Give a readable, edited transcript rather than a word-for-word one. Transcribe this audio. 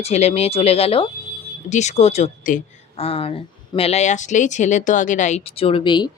ছেলে মেয়ে চলে গেল ডিস্কো চড়তে। আর মেলায় আসলেই ছেলে তো আগে রাইড চড়বেই।